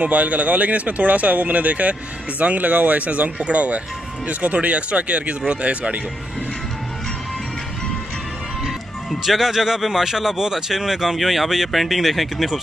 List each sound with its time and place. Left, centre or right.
0.0 s speech: right
3.1 s speech: right
9.2 s speech: centre
11.1 s speech: centre